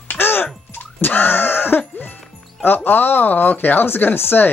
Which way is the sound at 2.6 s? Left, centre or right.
Left.